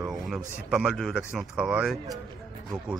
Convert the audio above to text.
On a aussi pas mal d'accidents de travail. Donc.